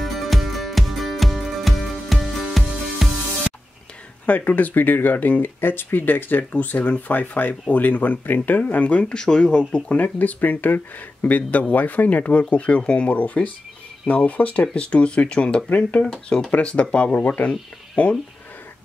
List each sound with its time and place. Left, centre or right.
0.0 s music: centre
4.3 s speech: left
9.1 s speech: centre